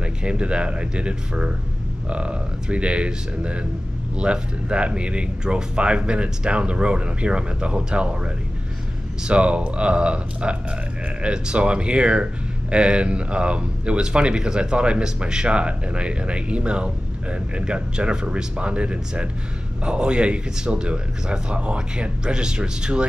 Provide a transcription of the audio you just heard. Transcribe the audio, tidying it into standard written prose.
I came to that. I did it for 3 days and then left that meeting, drove 5 minutes down the road, and I'm here. I'm at the hotel already. So I'm here, and it was funny because I thought I missed my shot, and I emailed and got Jennifer responded and said, oh yeah, you could still do it, because I thought, oh, I can't register, it's too late.